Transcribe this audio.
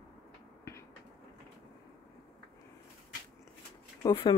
Uffe.